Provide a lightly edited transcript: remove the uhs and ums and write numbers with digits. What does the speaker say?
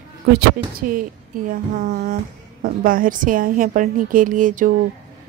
कुछ बच्चे यहाँ बाहर से आए हैं पढ़ने के लिए जो।